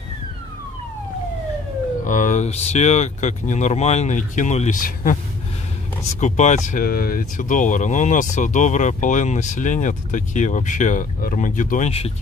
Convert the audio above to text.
Все как ненормальные кинулись скупать эти доллары. Но у нас добрая половина населения — это такие вообще армагеддонщики.